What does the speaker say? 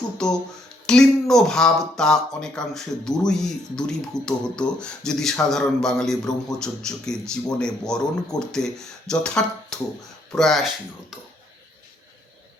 ক্লিন্ন ভাব তা অনেকাংশে দূরীভূত হতো যদি সাধারণ বাঙালি ব্রহ্মচর্যকে জীবনে বরণ করতে যথার্থ প্রয়াসী হতো।